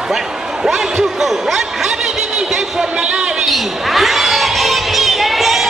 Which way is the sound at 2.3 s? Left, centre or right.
Centre.